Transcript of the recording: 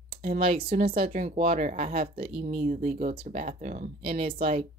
And like, soon as I drink water, I have to immediately go to the bathroom. And it's like